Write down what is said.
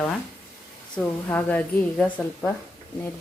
So ಹಾಗಾಗಿ ಈಗ ಸ್ವಲ್ಪ ನೀರು.